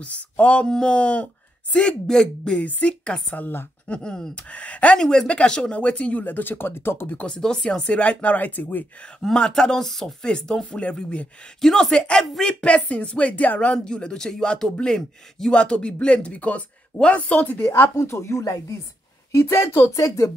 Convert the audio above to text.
Omo, see gbegbe, see kasala. Anyways, make I show now waiting Yul Edochie call the talk, because you don't see and say right now, right away. Matter don't surface, don't fool everywhere. You know, say every person's way there around Yul Edochie, you are to blame. You are to be blamed, because once something they happen to you like this, he tend to take the